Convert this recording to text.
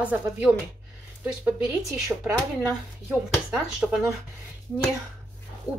В объеме. То есть подберите еще правильно емкость, да, чтобы оно не